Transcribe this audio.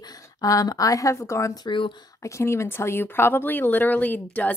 I have gone through, I can't even tell you, probably literally dozens.